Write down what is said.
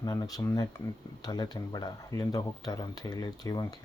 ನನಗೆ ಸುಮ್ಮನೆ ತಲೆ ತಿನ್ನಬೇಡ, ಇಲ್ಲಿಂದ ಹೋಗ್ತಾಯಿರು ಅಂತ ಹೇಳಿ ಜೀವಂಗೆ.